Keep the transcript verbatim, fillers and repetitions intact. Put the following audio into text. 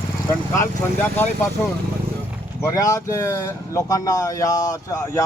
पण काल संध्याकाळीपासून बऱ्याच लोकांना या या.